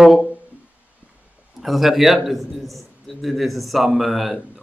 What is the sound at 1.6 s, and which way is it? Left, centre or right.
A man's voice, centre.